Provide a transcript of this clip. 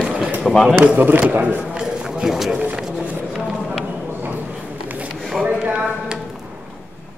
Krytykowany? Dobre pytanie. Dziękuję.